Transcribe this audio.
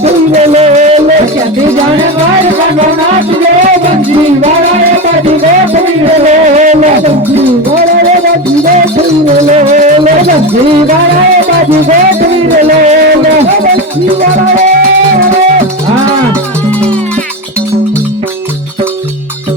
રે લોલ. ક્યાંથી જાણે દ્વારકાનો નાથ જો, બંસી વાળાએ બાજી ગોઠવી રે લોલ. બંસી વાળાએ બાજી ગોઠવી રે લોલ. બંસી વાળાએ બાજી ગોઠવી રે લોલ. બંસી વાળાએ. હા.